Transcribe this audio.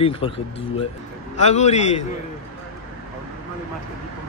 Porco due. Auguri!